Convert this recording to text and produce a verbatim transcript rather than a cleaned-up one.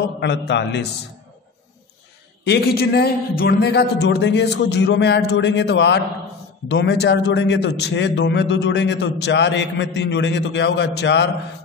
अड़तालीस। एक ही चिन्ह है जोड़ने का तो जोड़ देंगे इसको। जीरो में आठ जोड़ेंगे तो आठ, दो में चार जोड़ेंगे तो छः, दो में दो जोड़ेंगे तो चार, एक में तीन जोड़ेंगे तो क्या होगा चार।